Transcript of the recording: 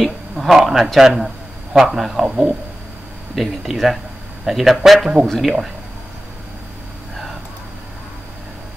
Họ là Trần hoặc là họ Vũ để hiển thị ra. Đấy, thì ta quét cái vùng dữ liệu này.